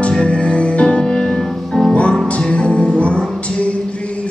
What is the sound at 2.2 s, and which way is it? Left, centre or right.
Music, left.